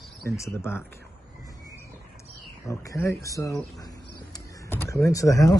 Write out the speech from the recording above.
into the back. Okay, so coming into the house.